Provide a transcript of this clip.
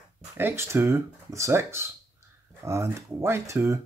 X2, the 6, and Y2,